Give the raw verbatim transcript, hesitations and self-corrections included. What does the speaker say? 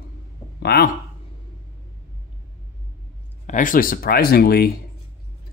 Wow. Actually, surprisingly,